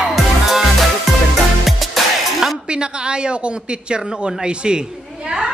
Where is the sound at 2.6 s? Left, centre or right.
Right.